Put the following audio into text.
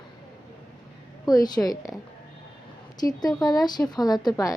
পরিচয় দেয়। চিত্রকলা সে ফলাতে পারে।